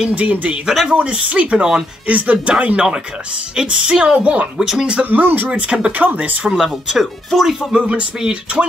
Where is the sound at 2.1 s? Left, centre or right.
Right.